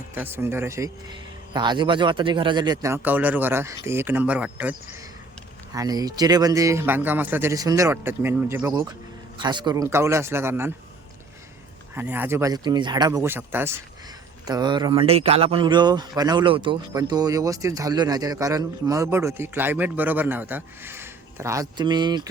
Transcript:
शकता सुंदर अशी. तर आजूबाजू आता जे घरं झाली आहेत ना, कौलारू घरं, ते एक नंबर वाटतात आणि चिरेबंदी बांधकाम असलं तरी सुंदर वाटतात मेन म्हणजे बघूक, खास करून कौलं असल्या कारणान. आणि आजूबाजू तुम्ही झाडा बघू शकतास. तर मंडळी, काल आपण व्हिडिओ बनवलो होतो, पण तो व्यवस्थित झालो नाही, त्या कारण मळबड होती, क्लायमेट बरोबर नाही होता. तर आज तुम्ही.